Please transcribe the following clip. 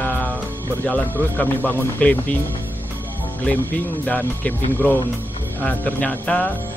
Berjalan terus kami bangun glamping dan camping ground. Ternyata.